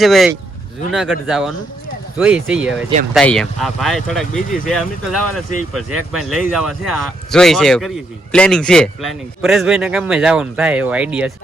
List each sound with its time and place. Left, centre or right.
0.0 s speech: centre
4.4 s speech: left
4.7 s speech: centre